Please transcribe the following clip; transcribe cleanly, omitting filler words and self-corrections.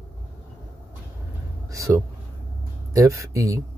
So Fe.